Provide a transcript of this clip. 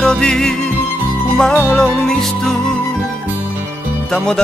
Rodi u malom mistu, tamo da.